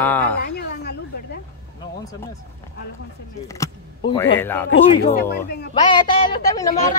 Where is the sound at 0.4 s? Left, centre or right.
Left.